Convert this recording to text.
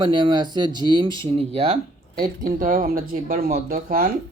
নিয়মে আছে জিম, শিন, ইয়া। এই তিনটা হরফ আমরা জিহ্বার মধ্যখান।